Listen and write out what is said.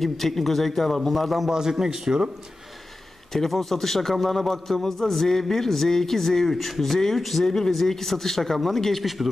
Gibi teknik özellikler var. Bunlardan bahsetmek istiyorum. Telefon satış rakamlarına baktığımızda Z1, Z2, Z3, Z3, Z1 ve Z2 satış rakamlarını geçmiş bir